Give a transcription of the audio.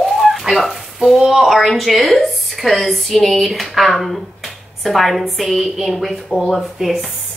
I got 4 oranges because you need some vitamin C in with all of this.